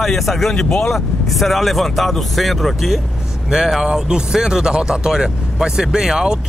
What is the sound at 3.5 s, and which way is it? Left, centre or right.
Speech, centre.